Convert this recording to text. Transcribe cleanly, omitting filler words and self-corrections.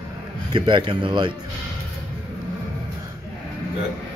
Get back in the light. Good.